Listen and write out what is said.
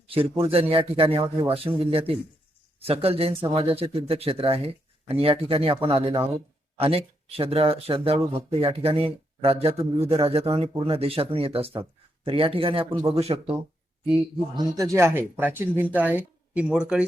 शिरपूर जैन या ठिकाणी आहोत. हे वाशिम जिल्ह्यातील सकल जैन समाजाचे तीर्थक्षेत्र आहे आणि या ठिकाणी आपण आलेलो आहोत. अनेक श्रद्धाळू भक्त या ठिकाणी राज्यातून, विविध राज्यातून आणि पूर्ण देशातून येत असतात. तर या ठिकाणी आपण बघू शकतो की ही भिंत जी आहे, प्राचीन भिंत आहे, ही मोडकळी.